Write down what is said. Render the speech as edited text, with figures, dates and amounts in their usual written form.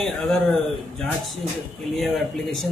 अगर जांच के लिए अगर एप्लीकेशन।